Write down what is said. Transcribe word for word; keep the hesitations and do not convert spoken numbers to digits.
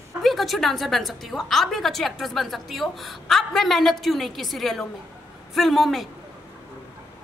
आप भी एक अच्छे डांसर बन सकती हो, आप भी एक अच्छे एक्ट्रेस बन सकती हो। आपने मेहनत क्यों नहीं की सीरियलों में, फिल्मों में?